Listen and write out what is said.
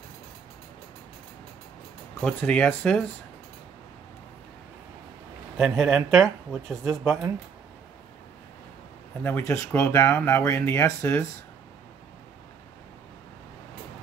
Go to the S's, then hit enter, which is this button. And then we just scroll down. Now we're in the S's.